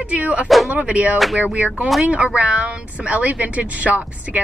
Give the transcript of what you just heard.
Do a fun little video where we are going around some LA vintage shops together.